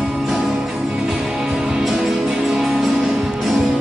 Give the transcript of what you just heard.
(no speech)